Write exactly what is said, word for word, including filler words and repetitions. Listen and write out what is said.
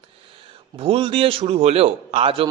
ভুল দিয়ে শুরু হলেও আজও।